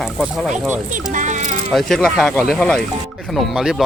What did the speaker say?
ถามก่อนเท่าไหร่เท่าไหร่ 10 บาท ไปเช็คราคาก่อนเลยเท่าไหร่ให้ขนมมาเรียบร้อย.